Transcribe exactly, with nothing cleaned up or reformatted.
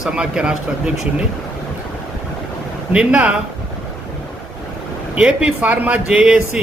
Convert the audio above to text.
సమాఖ్య రాష్ట్ర అధ్యక్షుడిని. నిన్న AP pharma JAC.